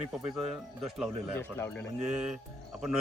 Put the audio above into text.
पपईचं just लावलेलं आहे आपण. Just लावलेलं आहे. म्हणजे आपण.